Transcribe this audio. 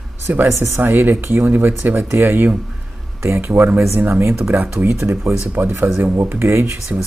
Você vai acessar ele aqui, onde você vai ter aí tem aqui o armazenamento gratuito, depois você pode fazer um upgrade se você